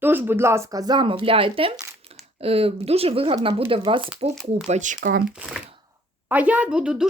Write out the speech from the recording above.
Тож, будь ласка, замовляйте. Дуже вигідна буде у вас покупочка. А я буду дуже.